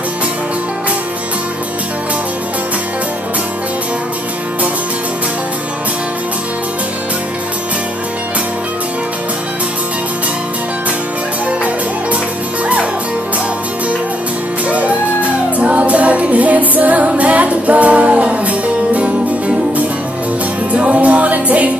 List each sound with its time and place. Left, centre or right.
14.7 s music: right
20.7 s music: right